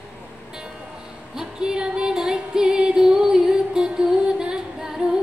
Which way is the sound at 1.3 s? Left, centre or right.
Centre.